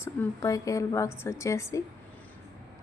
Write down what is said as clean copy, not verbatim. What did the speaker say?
30 కేజీల బాక్స్ వచ్చేసి.